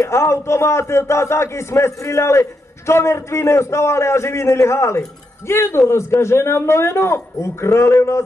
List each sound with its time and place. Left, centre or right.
0.0 s a man's voice: left